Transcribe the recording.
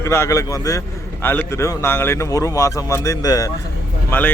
இருக்கிறார்களுக்கு வந்து அழுத்துடும். நாங்கள் இன்னும் ஒரு மாதம் வந்து இந்த மழை.